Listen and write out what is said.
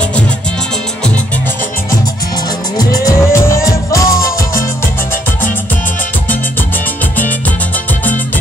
¡Eso!